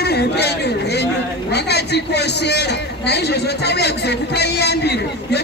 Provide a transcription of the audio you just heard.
Upenyu hwenyu hwakatikoshera, naizvozvo tauya kuzokupai yambiro.